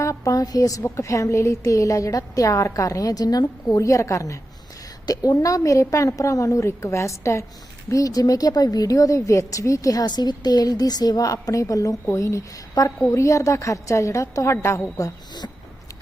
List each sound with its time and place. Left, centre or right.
0.0 s a sound: left
0.8 s a woman's voice: left
5.0 s a woman's voice: left